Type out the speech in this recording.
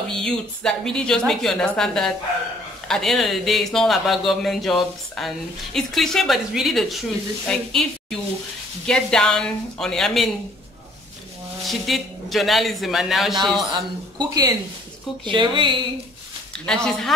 Youths that really just make you understand that at the end of the day, it's not all about government jobs, and it's cliche, but it's really the truth. Like, if you get down on it, I mean, she did journalism and now she's I'm cooking. Cooking. Cherie. And she's